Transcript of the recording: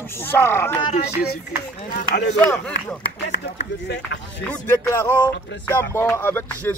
Intouchable de Jésus-Christ. Alléluia. Qu'est-ce que tu veux faire à Jésus? Nous déclarons ta mort avec Jésus.